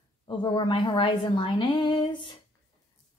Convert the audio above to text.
Over where my horizon line is.